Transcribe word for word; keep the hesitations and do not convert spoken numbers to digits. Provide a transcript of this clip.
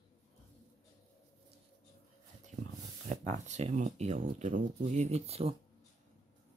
Zatim ovo prebacujemo i ovu drugu ivicu.